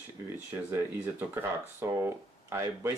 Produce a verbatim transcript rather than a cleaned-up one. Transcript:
which is uh, easy to crack. So I basically